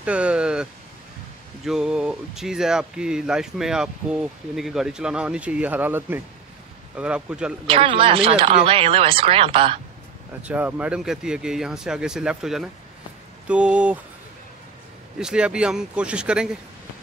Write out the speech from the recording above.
जो चीज़ है आपकी लाइफ में, आपको यानी कि गाड़ी चलाना आनी चाहिए हर हालत में। अगर आपको गाड़ी चलाना नहीं आती है। अच्छा, मैडम कहती है कि यहाँ से आगे से लेफ़्ट हो जाना है, तो इसलिए अभी हम कोशिश करेंगे।